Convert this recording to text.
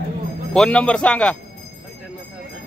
Phone number Sanga.